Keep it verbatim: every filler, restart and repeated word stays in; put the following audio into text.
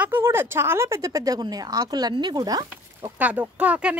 ఆకు కూడా చాలా పెద్ద పెద్దగా ఉన్నాయి ఆకులన్నీ కూడా. ఒక్క అదొక్క ఆకనే.